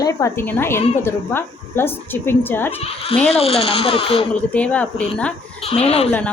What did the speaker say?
விலை பார்த்தீங்கன்னா 80 ரூபாய் plus shipping charge. மேலே உள்ள நம்பருக்கு உங்களுக்கு தேவை அப்படின்னா மேலே உள்ள.